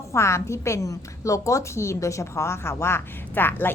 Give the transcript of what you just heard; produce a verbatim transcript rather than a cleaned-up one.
ความที่เป็นโลโก้ทีมโดยเฉพาะอะค่ะว่าจะละ